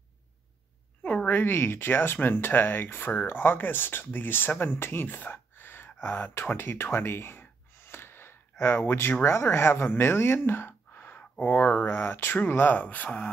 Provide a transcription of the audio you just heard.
Alrighty, Jasmine tag for August the 17th, 2020. Would you rather have a million or true love?